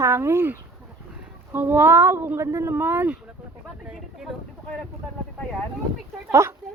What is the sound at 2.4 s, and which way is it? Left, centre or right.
Speech, right.